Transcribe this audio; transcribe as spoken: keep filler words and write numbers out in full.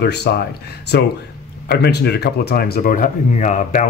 Side. So I've mentioned it a couple of times about having uh, balance.